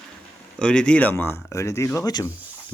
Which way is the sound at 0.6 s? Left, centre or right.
Centre.